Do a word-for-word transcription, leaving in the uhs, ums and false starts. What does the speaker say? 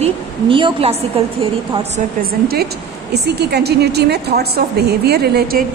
Neo classical theory thoughts were presented. इसी की continuity में thoughts of behaviour related.